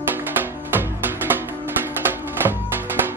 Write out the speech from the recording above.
(no speech)